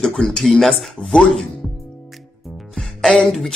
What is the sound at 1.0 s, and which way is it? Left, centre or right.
Chopping, left.